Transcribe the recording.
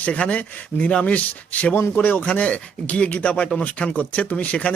সেখানে নিরামিষ সেবন করে ওখানে গিয়ে গীতা পাঠ অনুষ্ঠান করছে, তুমি সেখানে।